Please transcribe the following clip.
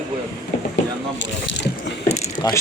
Yandan boyalı. Kaç.